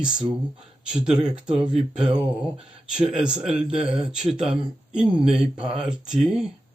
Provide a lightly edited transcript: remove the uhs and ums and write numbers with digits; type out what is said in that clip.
PiSu, czy dyrektorowi PO, czy SLD, czy tam innej partii.